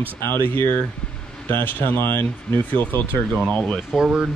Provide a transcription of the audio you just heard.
Out of here, -10 line, new fuel filter going all the way forward.